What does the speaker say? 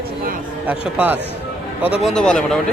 105। কত পর্যন্ত বলে মোটামুটি?